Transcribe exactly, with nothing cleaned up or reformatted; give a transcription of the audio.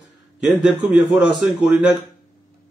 Այն դեպքում, երբ որ ասենք օրինակ։